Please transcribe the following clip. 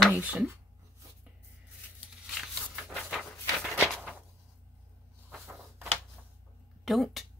Don't